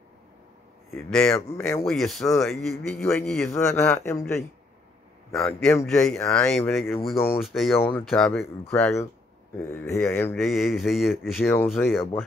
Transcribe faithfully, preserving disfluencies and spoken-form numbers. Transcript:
Damn, man, where your son? You, you ain't get your son how M J? Now, M J, I ain't even, we gonna stay on the topic, crackers. Hell, M J, you see your, your shit on sale, boy.